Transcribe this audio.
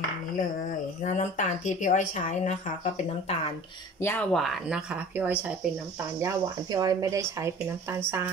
นี้เลยแล้วน้ำตาลที่พี่อ้อยใช้นะคะ ก็เป็นน้ำตาลหญ้าหวานนะคะ พี่อ้อยใช้เป็นน้ำตาลหญ้าหวาน พี่อ้อยไม่ได้ใช้เป็นน้ำตาลทราย